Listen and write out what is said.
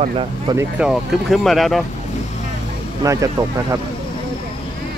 แล้วตอนนี้ก็ครึ้มๆมาแล้วเนาะ น่าจะตกนะครับ